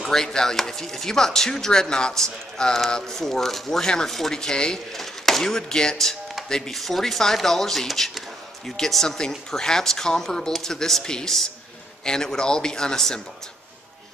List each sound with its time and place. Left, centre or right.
0.0 s speech: centre